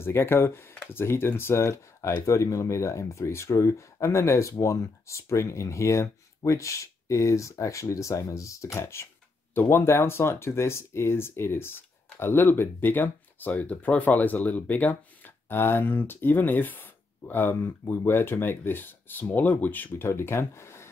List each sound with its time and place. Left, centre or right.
0.0 s speech: left